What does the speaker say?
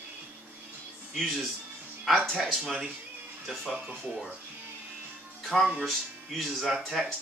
Uses our tax money to fuck a whore. Congress uses our tax